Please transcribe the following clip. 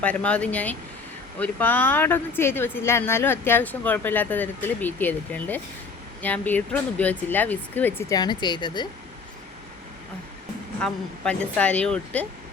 പരമാവധി ഞാൻ ഒരുപാടൊന്നും ചെയ്ത് വെച്ചില്ല, എന്നാലും അത്യാവശ്യം കുഴപ്പമില്ലാത്ത തരത്തിൽ ബീറ്റ് ചെയ്തിട്ടുണ്ട്. ഞാൻ ബീറ്ററൊന്നും ഉപയോഗിച്ചില്ല, വിസ്ക് വെച്ചിട്ടാണ് ചെയ്തത്. ആ പഞ്ചസാരയും ഇട്ട്.